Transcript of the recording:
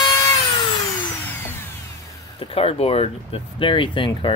The cardboard, the very thin